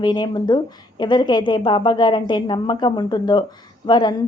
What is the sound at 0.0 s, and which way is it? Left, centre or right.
A woman's voice, centre.